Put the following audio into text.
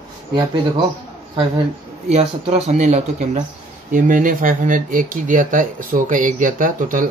यहाँ पे देखो 500, यहाँ से थोड़ा सामने लाओ तो कैमरा। ये मैंने 500 एक ही दिया था, 100 का एक दिया था, टोटल।